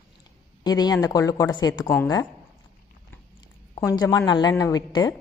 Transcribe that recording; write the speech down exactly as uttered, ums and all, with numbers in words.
இதையும் அந்த கொள்ளு கூட சேர்த்துக்கோங்க. கொஞ்சமாக நல்லெண்ணெய் விட்டு.